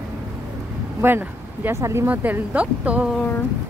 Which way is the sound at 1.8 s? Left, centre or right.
Right.